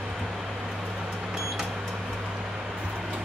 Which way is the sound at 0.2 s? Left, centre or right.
Centre.